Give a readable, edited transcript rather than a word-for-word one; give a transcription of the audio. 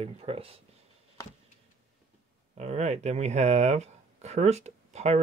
Press. Alright, then we have Cursed Pirate.